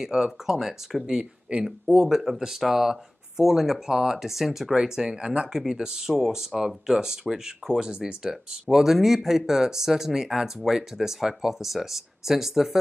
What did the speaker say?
Of comets could be in orbit of the star, falling apart, disintegrating, and that could be the source of dust which causes these dips. Well, the new paper certainly adds weight to this hypothesis, since the